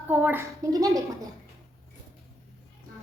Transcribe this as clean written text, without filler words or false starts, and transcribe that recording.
ಕೋಡ ನಿಂಗೆ ಇನ್ನೇನು ಬೇಕು ಮತ್ತೆ?